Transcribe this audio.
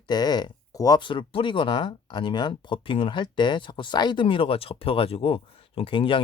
때 고압수를 뿌리거나 아니면 버핑을 할 때 자꾸 사이드 미러가 접혀 가지고 좀 굉장히.